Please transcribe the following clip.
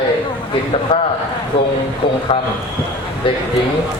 กิตภาสวงคงคำ เด็กหญิง